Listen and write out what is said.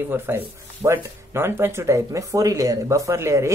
4 5, but non punch through type में 4 ही layer है, buffer layer.